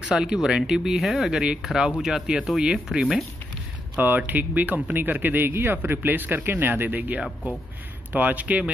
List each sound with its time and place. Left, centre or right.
0.1 s speech: centre
3.9 s a man's voice: right